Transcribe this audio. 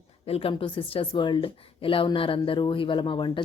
Welcome to Sisters World. ఎలా ఉన్నారు అందరూ? ఇవాళ మా వంట.